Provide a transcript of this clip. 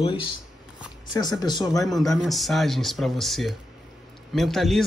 2, se essa pessoa vai mandar mensagens para você. Mentaliza.